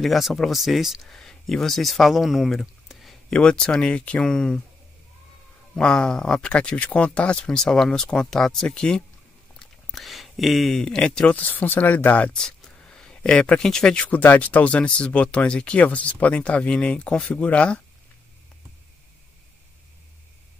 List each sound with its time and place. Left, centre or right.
0.0 s speech: centre
1.0 s speech: centre
3.3 s speech: centre
3.8 s speech: left
4.2 s speech: centre
5.8 s speech: centre
9.6 s a sound: centre
11.0 s speech: left
11.3 s speech: left
12.3 s a sound: centre
13.9 s speech: left